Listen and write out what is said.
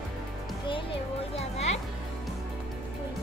Que le voy a dar.